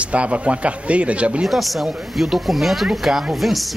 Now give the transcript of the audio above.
Estava com a carteira de habilitação e o documento do carro vencido.